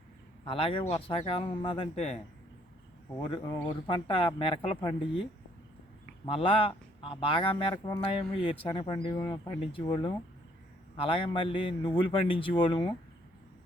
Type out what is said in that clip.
అలాగే వర్షాకాలం ఉన్నదంటే వరి పంట మెరకలు పండి మళ్ళా బాగా మెరకలు ఉన్నాయేమో వేరుశనగ పండించేవాళ్ళము. అలాగే మళ్ళీ నువ్వులు పండించేవాళ్ళము.